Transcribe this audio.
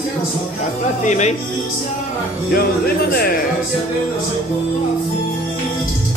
Faz pra cima, hein? Joãozinho Mané.